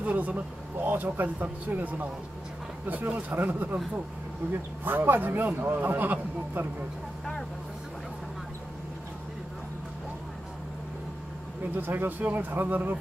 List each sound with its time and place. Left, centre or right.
0.0 s speech: right
3.2 s a man's voice: right
11.7 s a man's voice: right